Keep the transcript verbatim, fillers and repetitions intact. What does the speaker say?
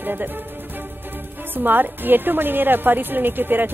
சுமார் எட்டு மணி நேர பரிசீலனைக்கு பிறகு.